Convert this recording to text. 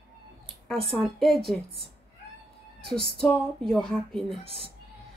As an agent to stop your happiness.